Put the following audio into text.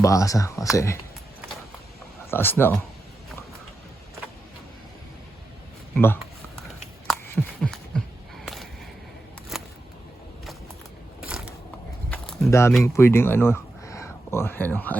Basa kasi taas na oh. Ba? Ang daming pwedeng ano. Oh, ano.